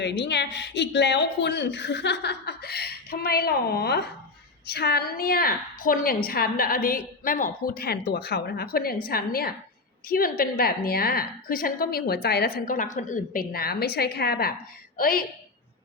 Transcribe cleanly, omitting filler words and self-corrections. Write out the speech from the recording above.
นี่ไง อีกแล้วคุณ ทำไมหรอ ฉันเนี่ย คนอย่างฉันนะอันนี้แม่หมอพูดแทนตัวเขานะคะ คนอย่างฉันเนี่ย ที่มันเป็นแบบเนี้ยคือฉันก็มีหัวใจและฉันก็รักคนอื่นเป็นนะ ไม่ใช่แค่แบบ เอ้ย